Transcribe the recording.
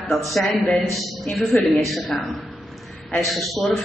Dat zijn wens in vervulling is gegaan. Hij is gestorven.